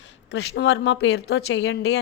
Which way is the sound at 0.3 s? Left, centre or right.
Left.